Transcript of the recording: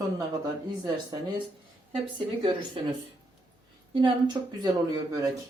Sonuna kadar izlerseniz hepsini görürsünüz. İnanın çok güzel oluyor börek.